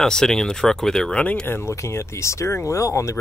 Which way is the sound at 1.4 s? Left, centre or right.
Left.